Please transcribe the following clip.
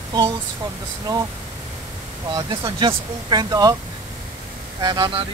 Closed from the snow. This one just opened up, and I'm not